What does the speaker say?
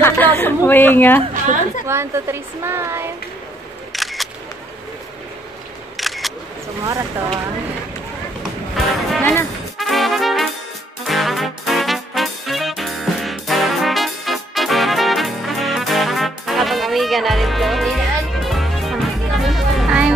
Wait nga. 1, 2, 3, smile. Sumara to. Nana. Atong amiga na dito. Hi.